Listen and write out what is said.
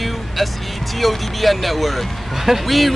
WSETODBN Network. We